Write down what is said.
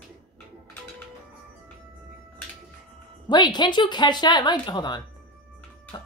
Wait, can't you catch that? Hold on.